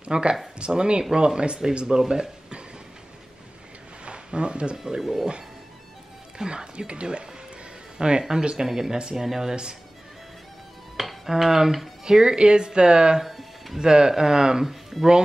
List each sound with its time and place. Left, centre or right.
0.0 s speech: right
4.0 s a sound: right
6.3 s speech: right
8.6 s dishes: centre
11.2 s dishes: centre
12.0 s speech: right
13.2 s music: centre
13.7 s speech: right
14.7 s speech: centre